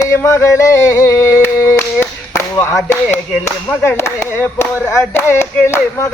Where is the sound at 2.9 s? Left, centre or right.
Left.